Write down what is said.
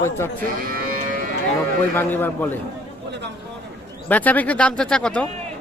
চাচ্ছে 90 ভাঙিবার বলে। বেচা বিক্রির দাম চাচা কত?